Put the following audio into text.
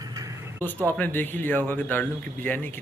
दोस्तों आपने देख ही लिया होगा कि दारुल उलूम की बिरयानी।